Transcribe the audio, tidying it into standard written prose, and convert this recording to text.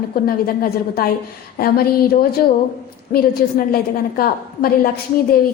అనుకున్న విధంగా జరుగుతాయి. మరి ఈరోజు మీరు చూసినట్లయితే కనుక మరి లక్ష్మీదేవి.